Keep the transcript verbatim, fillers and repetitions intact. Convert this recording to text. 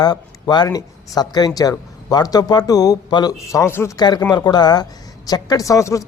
వారిని సత్కరించారు. వాటితో పాటు పలు సాంస్కృతిక కార్యక్రమాలు కూడా, చక్కటి సాంస్కృతిక.